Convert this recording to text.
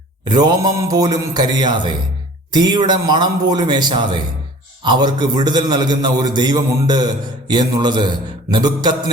രോമം പോലും കരിയാതെ, തീയുടെ മണം പോലും ഏശാതെ അവർക്ക് വിടുതൽ നൽകുന്ന ഒരു ദൈവമുണ്ട് എന്നുള്ളത്.